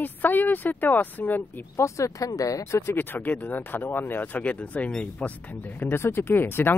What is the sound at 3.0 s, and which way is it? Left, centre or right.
Speech, left.